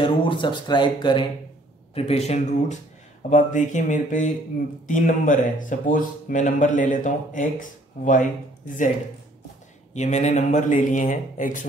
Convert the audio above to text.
ज़रूर सब्सक्राइब करें preparation roots. अब आप देखिए मेरे पे 3 नंबर है। सपोज मैं नंबर ले लेता हूँ x Y Z, ये मैंने नंबर ले लिए हैं x।